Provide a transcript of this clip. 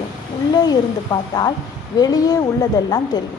உள்ளே இருந்து பார்த்தால் வெளியே உள்ளதெல்லாம் தெரியும்.